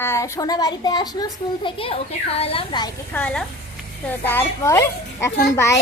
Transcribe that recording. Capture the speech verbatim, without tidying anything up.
সোনা বাড়িতে আসলো স্কুল থেকে, ওকে খাওয়ালাম, রায়কে খাওয়ালাম। তো তারপর এখন বাইরে।